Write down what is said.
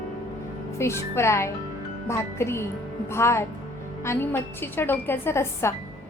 Fish fry, भाकरी, भात आणि मच्छीच्या डोक्याचा रस्सा.